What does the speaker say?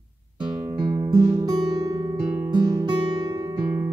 (no speech)